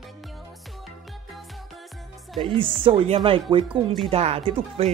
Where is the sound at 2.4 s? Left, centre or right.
Centre.